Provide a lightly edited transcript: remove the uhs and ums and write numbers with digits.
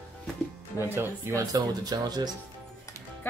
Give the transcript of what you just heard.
You want to tell them what the challenge is?